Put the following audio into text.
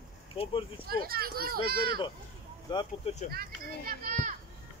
По-бързичко. Не сме за риба. Дай потъча.